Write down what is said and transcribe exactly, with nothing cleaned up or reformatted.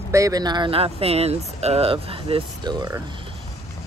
Baby and I are not fans of this store.